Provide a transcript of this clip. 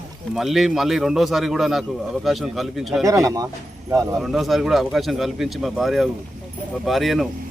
మళ్ళీ మళ్ళీ రెండోసారి కూడా నాకు అవకాశం కల్పించడానికి, రెండోసారి కూడా అవకాశం కల్పించి మా భార్యను.